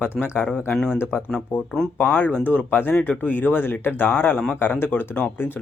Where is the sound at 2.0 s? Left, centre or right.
Left.